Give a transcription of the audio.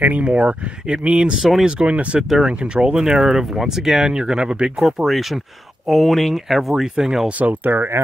anymore. It means Sony's going to sit there and control the narrative. Once again, you're going to have a big corporation owning everything else out there.